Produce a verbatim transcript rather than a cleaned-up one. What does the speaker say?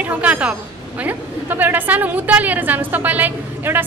ठाउँ कहाँ त अब, होइन? तपाईँ एउटा सानो मुद्दा लिएर जानुहोस्, तपाईँलाई एउटा।